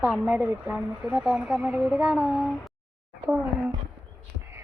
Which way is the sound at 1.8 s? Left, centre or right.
Centre.